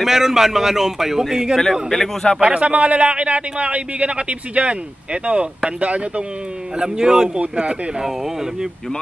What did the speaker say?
Meron man mga noon pa yun. Pinag-usapan Para sa mga lalaki nating mga kaibigan na katipsy dyan. Eto, tandaan nyo tong bro Alam nyo yun. code natin. Ha? Oo. Alam niyo Yung mga